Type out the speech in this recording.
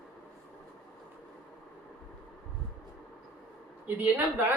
இது என்ன?